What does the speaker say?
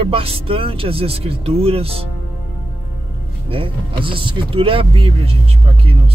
Bastante as Escrituras, né? As Escrituras é a Bíblia, gente, para quem não